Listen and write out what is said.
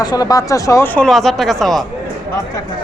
আসলে বাচ্চা সহ 16,000 টাকা চাওয়া। বাচ্চা।